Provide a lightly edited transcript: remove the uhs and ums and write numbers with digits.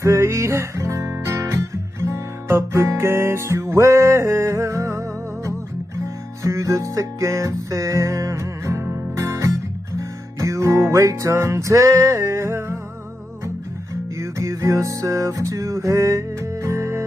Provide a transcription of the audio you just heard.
Fate up against your will, through the thick and thin. You will wait until you give yourself to him.